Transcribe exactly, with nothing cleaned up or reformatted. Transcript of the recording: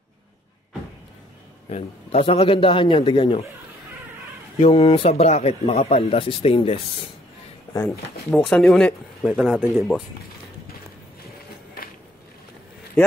Ayan. Tapos ang kagandahan niyan, tignan nyo. Yung sa bracket, makapal, tapos stainless. Ayan. Buksan ni Une. Makita natin kay boss.